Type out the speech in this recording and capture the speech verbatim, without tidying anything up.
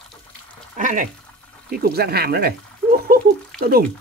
À này, cái cục răng hàm đó này. To đùng.